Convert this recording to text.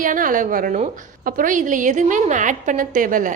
அளவு வரணும். அப்புறம் இதில் எதுவுமே நம்ம ஆட் பண்ண தேவையில்லை.